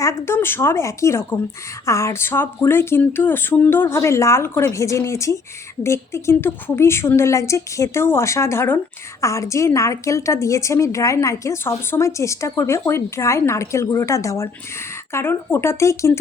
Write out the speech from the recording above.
একদম সব একই রকম। আর সবগুলোই কিন্তু সুন্দরভাবে লাল করে ভেজে নিয়েছি। দেখতে কিন্তু খুবই সুন্দর লাগছে, খেতেও অসাধারণ। আর যে নারকেলটা দিয়েছি আমি ড্রাই নারকেল, সব সময় চেষ্টা করবে ওই ড্রাই নারকেল গুঁড়োটা দেওয়ার, কারণ ওটাতেই কিন্তু।